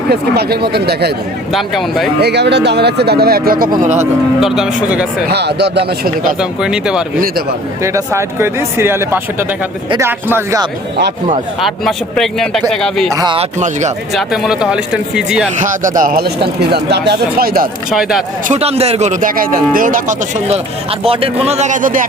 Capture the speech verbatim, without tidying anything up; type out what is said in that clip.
ফেসকি পাখির মতন দেখাই দেন। দাম কেমন ভাই? এই গাড়িটার দাম রাখছে দাদা ভাই এক লক্ষ পনেরো হাজার। দরদামের সুযোগ আছে? হ্যাঁ, দরদামের সুযোগ আছে। দরদাম করে নিতে পারবে। নিতে পারবে। তো এটা সাইড করে দিই, সিরিয়ালে পাশেরটা দেখাতে। এটা আট মাস গাব, আট মাস। আট মাসে প্রেগনেন্ট একটা গাভী। হ্যাঁ, আট মাস গাব। যাতে মূলত হলস্টাইন ফ্রিজিয়ান। হ্যাঁ দাদা, হলস্টাইন ফ্রিজিয়ান, দাঁতে আছে ছয় দাঁত। ছয় দাঁত। ছুটাম দেহের গরু দেখাই দেন, দেহটা কত সুন্দর। আর বডির কোনো জায়গায় যদি।